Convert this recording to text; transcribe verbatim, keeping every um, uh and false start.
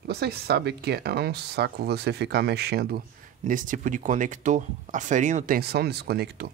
Vocês sabem que é um saco você ficar mexendo nesse tipo de conector, aferindo tensão nesse conector.